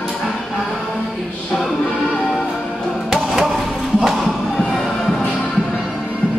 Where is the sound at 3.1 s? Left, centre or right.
Centre.